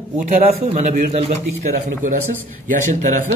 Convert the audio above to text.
U tarafi, mana bu yerda albatta ikki tarafini ko'rasiz, yashil tarafi.